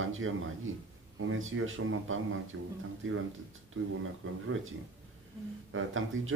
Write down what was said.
完全满意。我们需要什么帮忙，就当地人对我们很热情。当地。